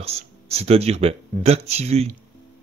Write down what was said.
C'est-à-dire d'activer.